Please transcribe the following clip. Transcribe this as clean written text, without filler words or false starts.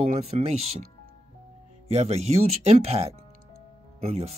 Information. You have a huge impact on your